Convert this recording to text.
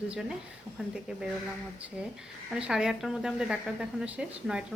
দুজনে ওখান থেকে বেরোলাম হচ্ছে মানে 8:30টার মধ্যে আমাদের ডাক্তার দেখানো শেষ, 9টার।